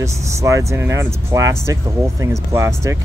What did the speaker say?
Just slides in and out. It's plastic. The whole thing is plastic.